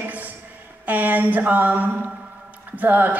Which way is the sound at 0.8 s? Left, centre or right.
Right.